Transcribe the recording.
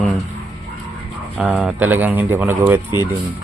Talagang hindi ako nag-wet feeding.